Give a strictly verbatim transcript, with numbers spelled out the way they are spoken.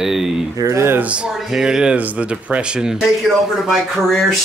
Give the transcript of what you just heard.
Hey. Here it is. Here it is, the depression. Take it over to my career.